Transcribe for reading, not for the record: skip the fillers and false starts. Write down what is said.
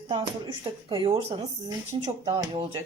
Sonra 3 dakika yoğursanız sizin için çok daha iyi olacak.